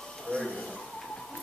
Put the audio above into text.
Very good.